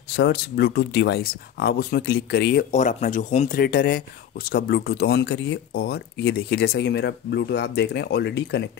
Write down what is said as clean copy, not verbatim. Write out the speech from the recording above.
Search Bluetooth device, आप उसमें click करिए और अपना जो होम थिएटर है उसका ब्लूटूथ ऑन करिए। और ये देखिए, जैसा कि मेरा ब्लूटूथ आप देख रहे हैं ऑलरेडी कनेक्टेड।